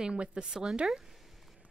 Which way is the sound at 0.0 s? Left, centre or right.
Right.